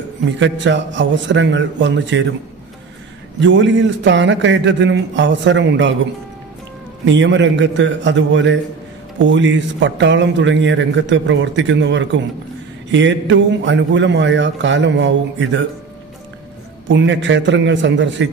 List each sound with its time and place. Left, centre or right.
0.2 s a man's voice: right
3.3 s a man's voice: right
7.1 s a man's voice: right
16.8 s a man's voice: right